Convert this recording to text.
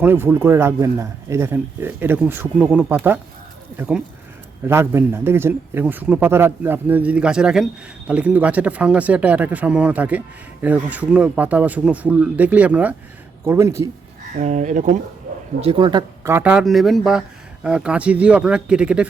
কখনোই ভুল করে রাখবেন না। এই দেখেন, এরকম শুকনো কোনো পাতা এরকম রাখবেন না। দেখেছেন, এরকম শুকনো পাতা আপনি যদি গাছে রাখেন তাহলে কিন্তু গাছে একটা ফাঙ্গাসের একটা অ্যাটাকের সম্ভাবনা থাকে। এরকম শুকনো পাতা বা শুকনো ফুল দেখলেই আপনারা করবেন কি, এরকম যে কোনো একটা কাটার নেবেন বা কাঁচি দিয়েও আপনারা কেটে কেটে।